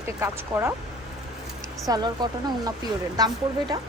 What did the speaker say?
কাজ করা, সালোয়ার কটন, ওড়না পিওরের। দাম পড়বে এটা?